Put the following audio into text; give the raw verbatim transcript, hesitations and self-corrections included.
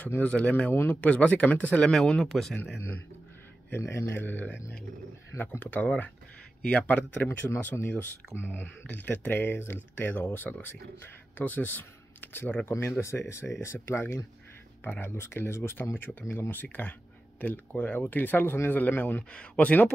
Sonidos del M uno, pues básicamente es el M uno pues en, en, en, en, el, en, el, en la computadora. Y aparte trae muchos más sonidos como del T tres, del T dos, algo así. Entonces se lo recomiendo ese, ese, ese plugin para los que les gusta mucho también la música, del, utilizar los sonidos del M uno. O si no,